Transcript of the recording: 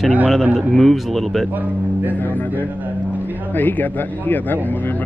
Any one of them that moves a little bit. That one right there. Hey, he got that one moving, but.